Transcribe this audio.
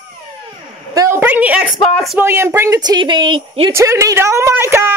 Bill, bring the Xbox. William, bring the TV. You two need, oh my God!